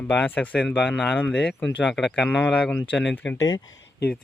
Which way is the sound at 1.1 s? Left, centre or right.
Left.